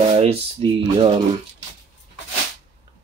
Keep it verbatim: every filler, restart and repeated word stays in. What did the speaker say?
Guys, the um,